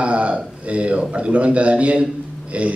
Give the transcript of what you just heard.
Particularmente a Daniel.